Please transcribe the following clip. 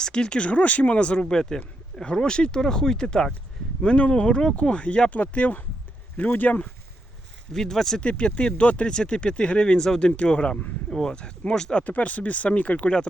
Скільки ж грошей можна заробити? Грошей то рахуйте так. Минулого року я платив людям від 25 до 35 гривень за 1 кілограм. От. А тепер собі самі калькулятор.